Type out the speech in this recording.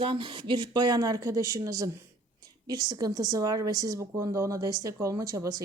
Bir bayan arkadaşınızın bir sıkıntısı var ve siz bu konuda ona destek olma çabası.